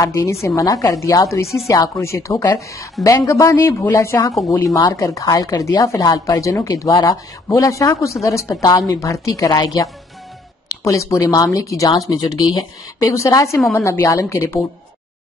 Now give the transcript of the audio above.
देने से मना कर दिया तो इसी से आक्रोशित होकर बेंगबा ने भोला शाह को गोली मारकर घायल कर दिया। फिलहाल परिजनों के द्वारा भोला शाह को सदर अस्पताल में भर्ती कराया गया। पुलिस पूरे मामले की जांच में जुट गई है। बेगूसराय से मोहम्मद नबी आलम की रिपोर्ट।